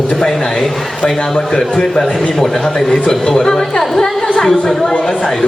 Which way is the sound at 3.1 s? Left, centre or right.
Centre.